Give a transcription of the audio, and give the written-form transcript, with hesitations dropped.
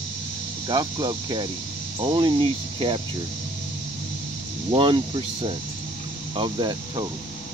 The golf club caddy only needs to capture 1% of that total.